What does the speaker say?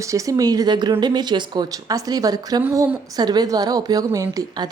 చేసి మీ ఇంటి దగ్గర ఉండి మీరు చేసుకోవచ్చు. అసలు ఈ work from home survey ద్వారా ఉపయోగం ఏంటి?